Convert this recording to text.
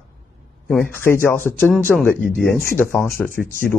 因为黑胶是真正的以连续的方式去记录。